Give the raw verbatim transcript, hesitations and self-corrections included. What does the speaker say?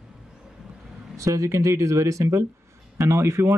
So as you can see, it is very simple. And now if you want